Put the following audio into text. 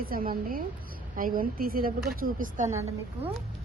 తీసామండి. అవన్నీ తీసేటప్పుడు కూడా చూపిస్తానండి మీకు.